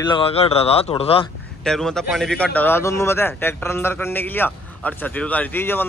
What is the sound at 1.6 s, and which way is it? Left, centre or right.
Speech, centre.